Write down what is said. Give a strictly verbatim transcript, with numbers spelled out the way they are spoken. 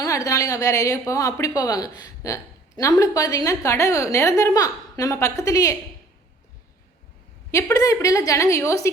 அடுத்த நாளைக்கு வேறு ஏரியாவுக்கு போவாங்க, அப்படி போவாங்க. நம்மளுக்கு பார்த்தீங்கன்னா கடை நிரந்தரமாக நம்ம பக்கத்துலேயே. எப்படி தான் இப்படியெல்லாம் ஜனங்க யோசி.